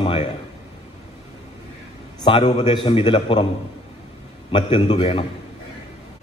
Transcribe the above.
സാരോപദേശം ഇതിലപ്പുറം മറ്റെന്തു വേണം?